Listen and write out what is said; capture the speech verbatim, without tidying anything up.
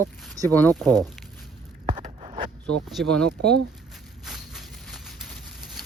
집어넣고 쏙 집어넣고.